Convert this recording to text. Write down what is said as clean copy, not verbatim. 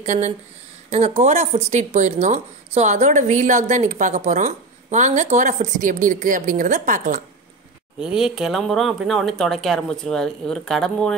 கண்ணன். நாங்கள் கோரா food street போயிருந்தோம். So அதோட வீலாக் தான் இன்றைக்கி பார்க்க போகிறோம். வாங்க கோரா ஃபுட் ஸ்ட்ரீட் எப்படி இருக்குது அப்படிங்கிறத பார்க்கலாம். வெளியே கிளம்புறோம் அப்படின்னா உடனே தொடக்க ஆரம்பிச்சிருவார். இவர் கடம்பு.